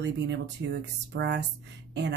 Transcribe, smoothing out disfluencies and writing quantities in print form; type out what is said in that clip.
Being able to express and